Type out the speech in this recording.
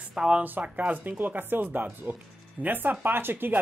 Instalar na sua casa, tem que colocar seus dados, ok? Nessa parte aqui, galera,